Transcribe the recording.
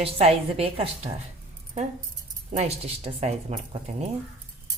ಎಷ್ಟು ಸೈಜ್ ಬೇಕಷ್ಟು. ಹಾಂ, ನಾ ಇಷ್ಟಿಷ್ಟು ಸೈಜ್ ಮಾಡ್ಕೋತೀನಿ.